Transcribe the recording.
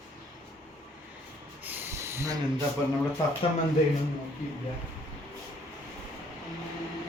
ഞാൻ എന്താ നമ്മുടെ തത്തമ്മ എന്ത് ചെയ്യണം നോക്കിയില്ല.